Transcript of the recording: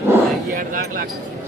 ఏడు దాకా.